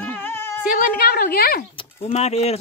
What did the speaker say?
Seven कहाँबाट हो क्या? ऊ माथि।